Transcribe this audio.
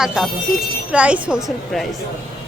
টাকা, fixed price, wholesale price.